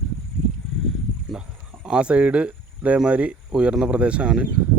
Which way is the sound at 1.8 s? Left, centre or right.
Centre.